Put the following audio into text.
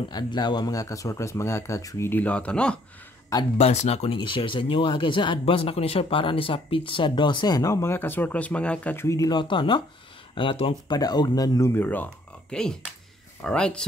Adlaw, mga kaswertres, mga ka 3D Lotto, no? Advance na ko ning i-share sa inyo, guys, ha? Advance na ko ni share para ni sa Pizza 12, no? Mga kaswertres, mga ka 3D Lotto, no? Ang atuang padaog na numero. Okay. Alright, so